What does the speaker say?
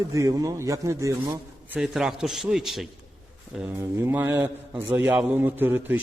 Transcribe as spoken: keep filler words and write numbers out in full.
Дивно, як не дивно, цей трактор швидший. Е, Він має заявлену теоретичну.